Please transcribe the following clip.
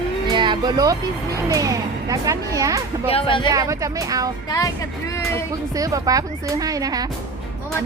เนี่ย Beloof is niet meer. Dat kan niet, hè? บอกสัญญาว่าจะไม่เอา Kijk, het terug. เพิ่งซื้อป๊าป๊าเพิ่งซื้อให้นะคะ Mama.